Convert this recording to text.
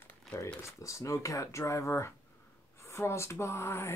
There he is, the Snowcat driver, Frostby.